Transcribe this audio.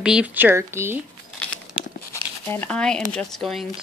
Beef jerky. And I am just going